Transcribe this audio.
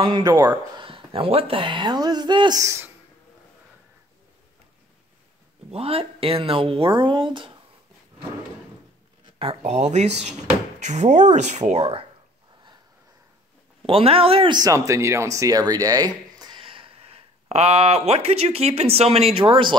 Door. Now what the hell is this? What in the world are all these drawers for? Well, now there's something you don't see every day. What could you keep in so many drawers?